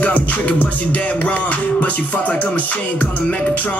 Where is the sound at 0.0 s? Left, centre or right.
Left.